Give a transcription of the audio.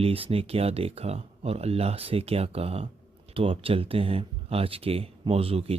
इबलीस ने क्या देखा और अल्लाह से क्या कहा। तो अब चलते हैं आज के मौजू की।